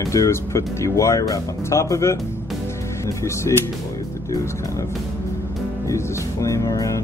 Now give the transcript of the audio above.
Do is put the wire wrap on top of it. And if you see, all you have to do is kind of use this flame around.